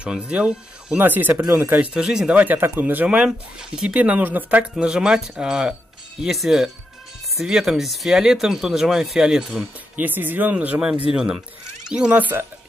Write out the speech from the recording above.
Что он сделал? У нас есть определенное количество жизни. Давайте атакуем, нажимаем. И теперь нам нужно в такт нажимать, если цветом здесь фиолетовым, то нажимаем фиолетовым. Если зеленым, нажимаем зеленым. И у нас